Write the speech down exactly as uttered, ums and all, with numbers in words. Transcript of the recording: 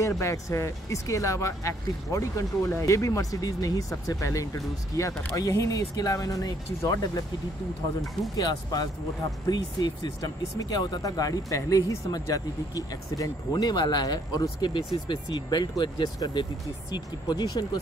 Air bags है, इसके अलावा active body control है, ये भी मर्सिडीज ने ही सबसे पहले इंट्रोड्यूस किया था। और यही नहीं, इसके अलावा इन्होंने एक चीज़ और डेवलप की थी दो हज़ार दो के आसपास, वो था pre safe system. इसमें क्या होता था, गाड़ी पहले ही समझ जाती थी कि एक्सीडेंट होने वाला है और उसके बेसिस पे सीट बेल्ट को एडजस्ट कर देती थी, सीट की पोजीशन को।